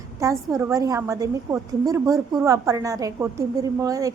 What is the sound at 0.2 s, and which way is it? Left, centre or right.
A woman's voice, centre.